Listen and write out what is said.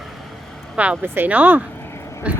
ฟ้าวไปไสน้อ